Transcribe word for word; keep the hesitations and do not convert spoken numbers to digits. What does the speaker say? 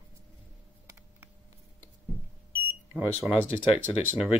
Now this one has detected it's an original.